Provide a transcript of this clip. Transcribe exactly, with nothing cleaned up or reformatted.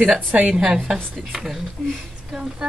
That's saying how fast it's going. It's going fast.